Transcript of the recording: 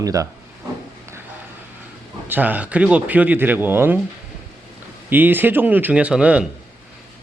합니다. 자, 그리고 bearded dragon 이 세 종류 중에서는